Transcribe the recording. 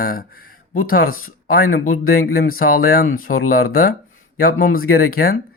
Bu tarz aynı bu denklemi sağlayan sorularda yapmamız gereken